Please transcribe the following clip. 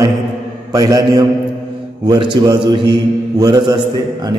आहेत. पहिला नियम, वरची बाजू ही वरच असते आणि